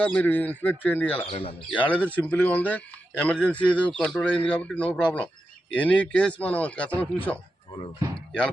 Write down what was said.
మీరు ఇన్స్పెక్ట్ చేయండి. ఇలా ఏడాది సింపుల్గా ఉంది, ఎమర్జెన్సీ ఏదో కంట్రోల్ అయింది కాబట్టి no problem. Any case మనం గతంలో చూసాం. ఇలా.